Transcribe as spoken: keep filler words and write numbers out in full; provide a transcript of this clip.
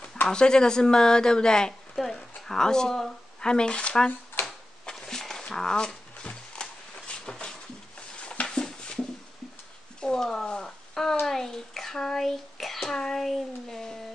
好，所以这个是么，对不对？对。好，我还没翻。好。我爱开开门。